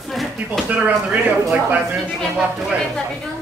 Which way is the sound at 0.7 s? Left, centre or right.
Right.